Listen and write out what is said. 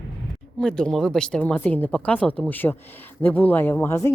Ми вдома, вибачте, в магазині не показувала, тому що не була я в магазині.